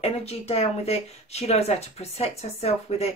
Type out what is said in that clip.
Energy down with it. She knows how to protect herself with it.